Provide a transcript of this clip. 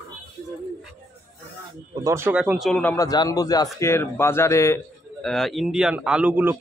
তো দর্শক, এখন চলুন আমরা জানবো যে আজকের বাজারে ইন্ডিয়ান আলুগুলো।